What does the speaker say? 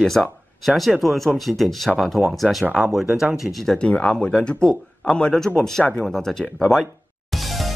介绍。详细的作文说明，请点击下方通网。自然喜欢阿姆的文章，请记得订阅阿姆的专辑部。阿姆的专辑部，我们下一篇文章再见，拜拜。